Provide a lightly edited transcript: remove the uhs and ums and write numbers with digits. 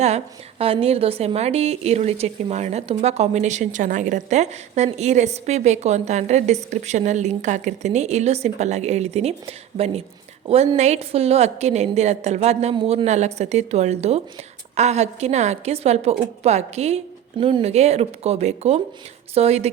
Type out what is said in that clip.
ನೀರು ದೋಸೆ ಮಾಡಿ ಈರುಳ್ಳಿ ಚಟ್ನಿ ಮಾಡೋಣ. ತುಂಬ ಕಾಂಬಿನೇಷನ್ ಚೆನ್ನಾಗಿರುತ್ತೆ. ನಾನು ಈ ರೆಸಿಪಿ ಬೇಕು ಅಂತ ಅಂದರೆ ಡಿಸ್ಕ್ರಿಪ್ಷನಲ್ಲಿ ಲಿಂಕ್ ಹಾಕಿರ್ತೀನಿ, ಇಲ್ಲೂ ಸಿಂಪಲ್ಲಾಗಿ ಹೇಳಿದ್ದೀನಿ. ಬನ್ನಿ, ಒಂದು ನೈಟ್ ಫುಲ್ಲು ಅಕ್ಕಿ ನೆಂದಿರತ್ತಲ್ವ, ಅದನ್ನ 3-4 ಸತಿ ತೊಳೆದು ಆ ಅಕ್ಕಿನ ಹಾಕಿ ಸ್ವಲ್ಪ ಉಪ್ಪು ಹಾಕಿ ನುಣ್ಣಗೆ ರುಬ್ಕೋಬೇಕು. ಸೊ ಇದಕ್ಕೆ.